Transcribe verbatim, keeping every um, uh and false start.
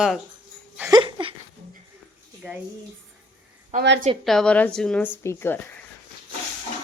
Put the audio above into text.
Guys, અમારે ચેટલા વર્ષ જૂનો સ્પીકર.